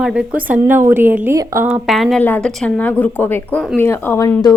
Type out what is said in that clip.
ಮಾಡಬೇಕು, ಸಣ್ಣ ಉರಿಯಲ್ಲಿ ಪ್ಯಾನಲ್ಲಾದರೆ ಚೆನ್ನಾಗಿ ಹುರ್ಕೋಬೇಕು. ಒಂದು.